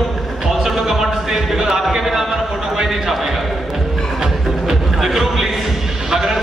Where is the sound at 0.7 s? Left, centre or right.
Centre.